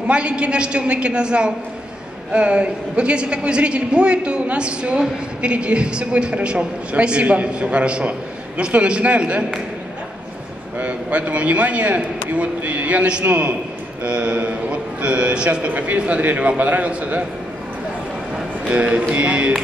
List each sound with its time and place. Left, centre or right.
0.0 s a woman's voice: right
10.8 s a woman's voice: right
15.7 s a man's voice: right
18.7 s a woman's voice: right